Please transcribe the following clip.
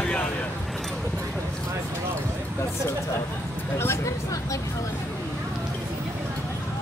That's so tough. I like that it's not like LSU.